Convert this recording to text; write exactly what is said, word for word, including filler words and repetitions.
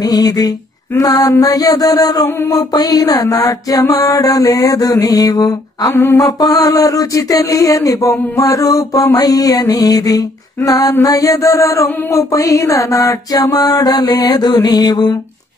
నీది. నాన్న ఎదర రొమ్ము పైన నాట్యమాడలేదు నీవు. అమ్మ పాల రుచి తెలియని బొమ్మ రూపమయ్య నీది. నాన్న ఎదర రొమ్ము పైన నాట్యమాడలేదు నీవు.